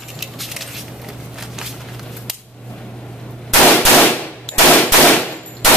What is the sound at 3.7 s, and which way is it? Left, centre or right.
Clang, left.